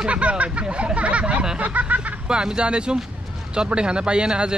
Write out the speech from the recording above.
अब हामी जाँदैछौँ, चटपटे खान पाइएन आज।